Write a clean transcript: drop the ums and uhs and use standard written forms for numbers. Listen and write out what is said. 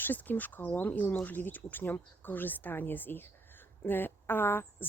Wszystkim szkołom i umożliwić uczniom korzystanie z ich. A